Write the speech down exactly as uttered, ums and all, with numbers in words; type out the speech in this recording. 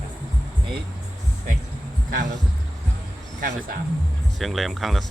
นี่เสกข้างละ ข้างละสาม เสียงแหลมข้างละ